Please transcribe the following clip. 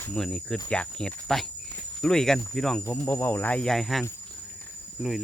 มื้อนี้คืออยากเห็ดไป ลุยกันพี่น้องผมบ่เว้าหลายยายห้าง ลุย